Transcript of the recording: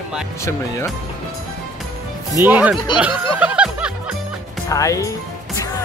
什么呀？你很才。